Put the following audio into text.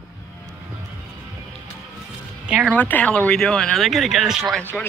Darren, what the hell are we doing? Are they going to get us right? What